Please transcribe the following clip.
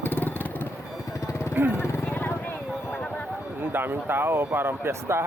Ang daming tao, parang piyesta.